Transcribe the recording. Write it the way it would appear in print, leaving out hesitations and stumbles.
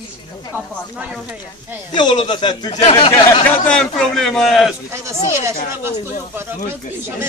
Nagyon helyes. Jól oda tettük, gyerekek, hát nem probléma ez. Ez a széles ragasztó jobban ragad, és a